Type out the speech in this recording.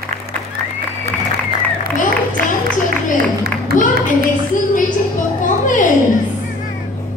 Well done, children. What an exhilarating performance.